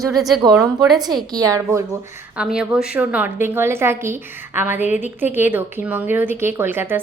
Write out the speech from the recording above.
জুড়ে যে গরম পড়েছে কি আর বলবো। আমি অবশ্য নর্থ বেঙ্গলে থাকি, আমাদের এদিক থেকে দক্ষিণবঙ্গের ওদিকে কলকাতা।